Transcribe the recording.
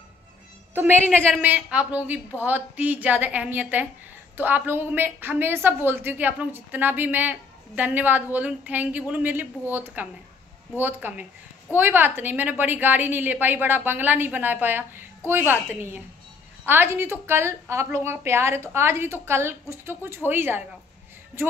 तो मेरी नज़र में आप लोगों की बहुत ही ज़्यादा अहमियत है। तो आप लोगों को मैं हमेशा बोलती हूँ कि आप लोग जितना भी मैं धन्यवाद बोलूँ, thank you बोलूँ, मेरे लिए बहुत कम है, बहुत कम है। कोई बात नहीं, मैंने बड़ी गाड़ी नहीं ले पाई, बड़ा बंगला नहीं बना पाया, कोई बात नहीं है। आज नहीं तो कल, आप लोगों का प्यार है तो आज नहीं तो कल कुछ तो कुछ हो ही जाएगा। जो।